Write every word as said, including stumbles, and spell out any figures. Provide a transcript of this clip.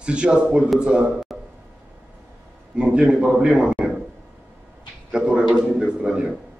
Сейчас пользуются, ну, теми проблемами, которые возникли в стране.